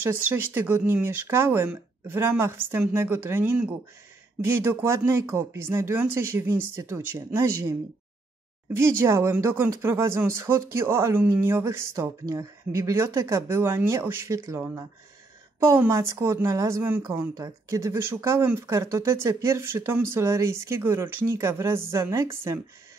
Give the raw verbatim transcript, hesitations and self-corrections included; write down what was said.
Przez sześć tygodni mieszkałem, w ramach wstępnego treningu, w jej dokładnej kopii, znajdującej się w instytucie, na Ziemi. Wiedziałem, dokąd prowadzą schodki o aluminiowych stopniach. Biblioteka była nieoświetlona. Po omacku odnalazłem kontakt. Kiedy wyszukałem w kartotece pierwszy tom solaryjskiego rocznika wraz z aneksem,